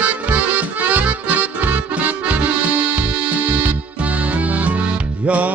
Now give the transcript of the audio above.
Ja.